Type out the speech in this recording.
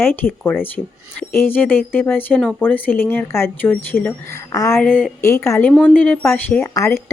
ঠিক করেছি। এই যে দেখতে পাচ্ছেন ওপরে সিলিংয়ের কাজ চলছিল। আর এই কালী মন্দিরের পাশে আরেকটা।